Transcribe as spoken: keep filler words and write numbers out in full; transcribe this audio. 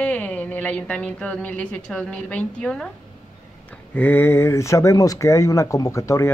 En el Ayuntamiento dos mil dieciocho dos mil veintiuno. Eh, sabemos que hay una convocatoria.